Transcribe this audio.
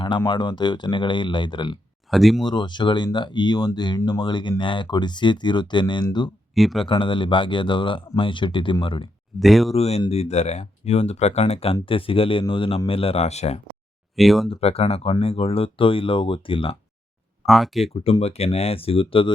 ಹಣ ಮಾಡುವಂಥ ಯೋಚನೆಗಳೇ ಇಲ್ಲ ಇದರಲ್ಲಿ. 13 ವರ್ಷಗಳಿಂದ ಈ ಒಂದು ಹೆಣ್ಣು ಮಗಳಿಗೆ ನ್ಯಾಯ ಕೊಡಿಸಿಯೇ ತೀರುತ್ತೇನೆ ಎಂದು ಈ ಪ್ರಕರಣದಲ್ಲಿ ಭಾಗಿಯಾದವರ ಮಹೇಶ್ ಶೆಟ್ಟಿ ತಿಮರೋಡಿ. ದೇವರು ಎಂದು ಇದ್ದರೆ ಈ ಒಂದು ಪ್ರಕರಣಕ್ಕೆ ಅಂತ್ಯ ಸಿಗಲಿ ಎನ್ನುವುದು ನಮ್ಮೆಲ್ಲರ ಆಶಯ. ಈ ಒಂದು ಪ್ರಕರಣ ಕೊನೆಗೊಳ್ಳುತ್ತೋ ಇಲ್ಲವೋ ಗೊತ್ತಿಲ್ಲ. ಆಕೆ ಕುಟುಂಬಕ್ಕೆ ನ್ಯಾಯ ಸಿಗುತ್ತದೋ.